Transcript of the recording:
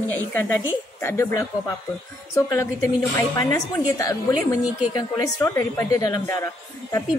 Minyak ikan tadi, tak ada berlaku apa-apa. So kalau kita minum air panas pun dia tak boleh menyingkirkan kolesterol daripada dalam darah. Tapi